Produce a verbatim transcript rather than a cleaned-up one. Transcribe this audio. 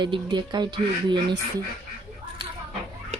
এদিক দিয়ে কাইঠিয়ে ধুয়ে নিচ্ছি।